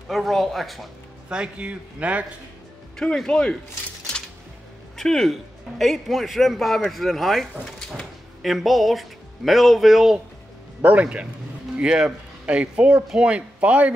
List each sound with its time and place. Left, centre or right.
0.1 s a man's voice: centre
1.3 s speech: centre
3.0 s speech: centre
4.9 s a man's voice: centre
10.8 s a man's voice: centre